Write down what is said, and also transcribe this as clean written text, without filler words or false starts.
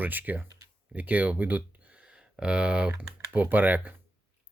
Які йдуть поперек.